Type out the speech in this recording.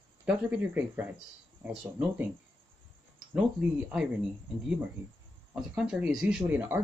Dr. Peter Kreeft writes, also noting, note the irony and humor here. On the contrary, is usually an